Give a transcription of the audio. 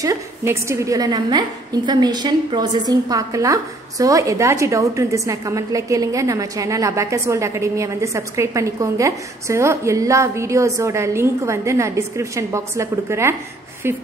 Next வீடியோவில் நம்ம information processing பார்க்கலாம். ஸோ ஏதாச்சும் டவுட் இருந்துச்சுன்னா கமெண்ட்ல கேளுங்க. நம்ம channel abacus world அகாடமியை வந்து சப்ஸ்கிரைப் பண்ணிக்கோங்க. ஸோ எல்லா வீடியோஸோட லிங்க் வந்து நான் டிஸ்கிரிப்ஷன் பாக்ஸில் கொடுக்குறேன்.